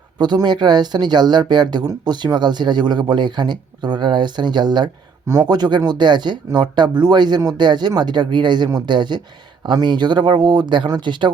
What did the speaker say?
প্রথমে একটা রাজস্থানি জালদার পেয়ার দেখুন, পশ্চিমা কালসিরা যেগুলোকে বলে এখানে। তো ওটা রাজস্থানি জালদার মকো চোখের মধ্যে আছে, নটটা ব্লু আইজের মধ্যে আছে, মাদিটা গ্রিন আইজের মধ্যে আছে। আমি যতটা পারবো দেখানোর চেষ্টা।